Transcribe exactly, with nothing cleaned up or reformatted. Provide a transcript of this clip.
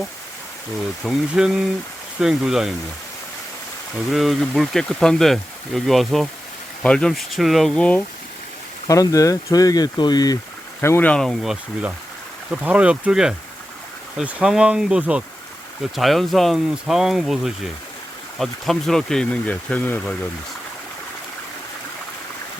그 정신 수행 도장입니다. 어, 그리고 여기 물 깨끗한데 여기 와서 발 좀 씻으려고 하는데 저에게 또 이 행운이 하나 온 것 같습니다. 또 바로 옆쪽에 아주 상황버섯, 그 자연산 상황버섯이 아주 탐스럽게 있는 게 제 눈에 발견됐습니다.